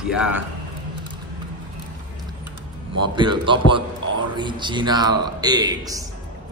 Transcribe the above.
Ya, mobil Topot Original X.